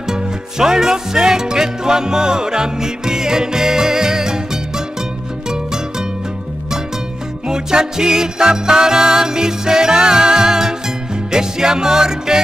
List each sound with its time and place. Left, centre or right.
0.0 s music: centre
7.4 s music: centre